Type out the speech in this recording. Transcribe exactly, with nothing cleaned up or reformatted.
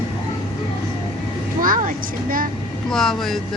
Плавать, да. Плавает, да.